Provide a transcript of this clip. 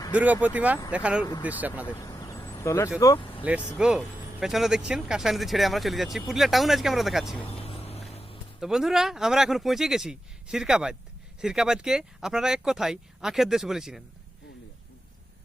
দুর্গা প্রতিমা দেখানোর উদ্দেশ্যে আপনাদের। তো let's go. Let's go. পেছনে দেখছেন কাঁসাই নদী ছেড়ে আমরা চলে যাচ্ছি। পুরুলিয়া টাউন আজকে আমরা দেখাচ্ছি না। তো বন্ধুরা, আমরা এখন পৌঁছে গেছি সিরকাবাদ। সিরকাবাদকে আপনারা এক কথায় আখের দেশ বলেছিলেন।